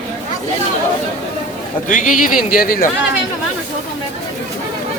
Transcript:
আর 2 KG দিন, দিয়ে দিলাম।